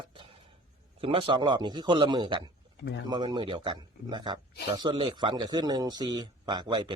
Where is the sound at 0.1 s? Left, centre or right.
Right.